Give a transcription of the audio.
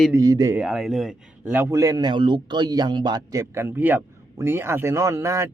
ดีเดย์อะไรเลย แล้วผู้เล่นแนวรุกก็ยังบาดเจ็บกันเพียบ วันนี้อาร์เซนอลน่า